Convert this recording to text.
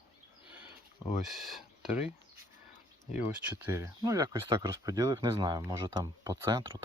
Ось 3 і ось 4. Ну, якось так розподілив, не знаю, може, там по центру.